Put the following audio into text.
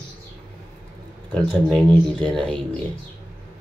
कल सब नई नई डिज़ाइन आई हुई है।